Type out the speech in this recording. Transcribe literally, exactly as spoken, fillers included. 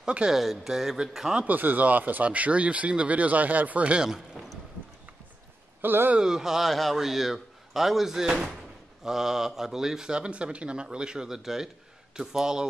Okay, David Campos' office. I'm sure you've seen the videos I had for him. Hello, hi, how are you? I was in, uh, I believe seven seventeen, I'm not really sure of the date, to follow